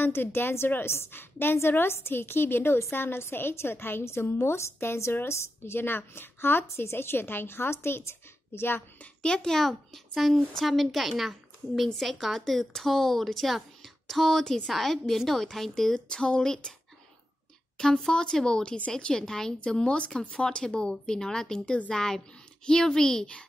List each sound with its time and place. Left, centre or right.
0.0 s a woman's voice: left
9.2 s a woman's voice: centre
9.6 s a woman's voice: centre
17.7 s a woman's voice: centre